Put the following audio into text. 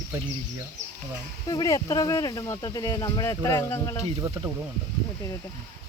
പരിഹരിക്കുക, അതാണ്. ഇപ്പൊ ഇവിടെ എത്ര പേരുണ്ട് മൊത്തത്തിൽ? നമ്മുടെ എത്ര അംഗങ്ങൾ? 128 കുടുംബമുണ്ട്. 128.